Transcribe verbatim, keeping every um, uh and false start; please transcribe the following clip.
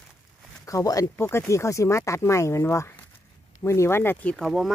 เขาบ่อันปกติเขาสิมาตัดใหม่แมันบ่ มื้อนี้วันอาทิตย์เขาบ่มา